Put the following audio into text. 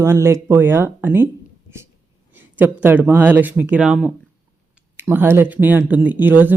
అనలేకపోయా అని చెప్తాడు మహాలక్ష్మికి రాము. మహాలక్ష్మి అంటుంది, ఈరోజు.